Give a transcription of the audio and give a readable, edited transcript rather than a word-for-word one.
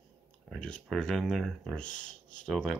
I just put it in there. There's still that